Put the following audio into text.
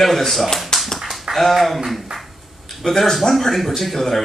Know this song. But there's one part in particular that I